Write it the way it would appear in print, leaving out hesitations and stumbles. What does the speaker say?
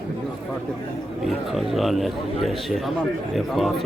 Bir kaza neticesi vefat.